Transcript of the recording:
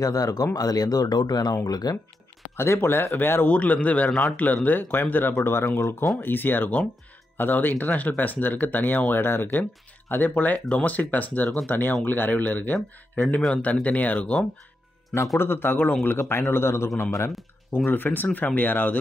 தான் இருக்கும். அதில் எந்த ஒரு டவுட் வேணாம் உங்களுக்கு. அதே போல் வேறு ஊர்லேருந்து வேறு நாட்டிலேருந்து கோயம்புத்தூர் ஏர்போர்ட் வரவங்களுக்கும் ஈஸியாக இருக்கும். அதாவது இன்டர்நேஷ்னல் பேசஞ்சருக்கு தனியாக இடம் இருக்குது. அதே போல் டொமஸ்டிக் பேசஞ்சருக்கும் தனியாக உங்களுக்கு அரைவில் இருக்குது. ரெண்டுமே வந்து தனித்தனியாக இருக்கும். நான் கொடுத்த தகவல் உங்களுக்கு பயனுள்ளதாக இருந்திருக்கும் நம்புகிறேன். உங்களோட friends and family யாராவது